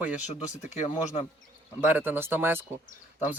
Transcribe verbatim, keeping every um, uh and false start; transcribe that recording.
Що досить таки можна берете на стамеску, там.